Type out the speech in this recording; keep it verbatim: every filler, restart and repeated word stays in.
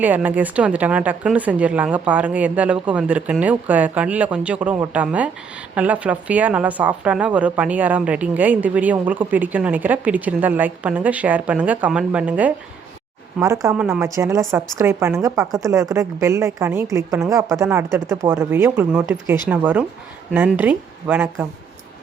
யாருன்னா கெஸ்ட்டு வந்துட்டாங்கன்னா டக்குன்னு செஞ்சிடலாங்க. பாருங்கள் எந்த அளவுக்கு வந்திருக்குன்னு. க கல்லில் கொஞ்சம் கூட ஒட்டாமல் நல்லா ஃப்ளஃபியாக நல்லா சாஃப்டான ஒரு பணியாரம் ரெடிங்க. இந்த வீடியோ உங்களுக்கு பிடிக்கும்னு நினைக்கிறேன். பிடிச்சிருந்தால் லைக் பண்ணுங்கள், ஷேர் பண்ணுங்கள், கமெண்ட் பண்ணுங்கள். மறக்காமல் நம்ம சேனலை சப்ஸ்கிரைப் பண்ணுங்கள். பக்கத்தில் இருக்கிற பெல் ஐக்கானையும் கிளிக் பண்ணுங்கள். அப்போ தான் நான் அடுத்தடுத்து போடுற வீடியோ உங்களுக்கு நோட்டிஃபிகேஷனாக வரும். நன்றி, வணக்கம்.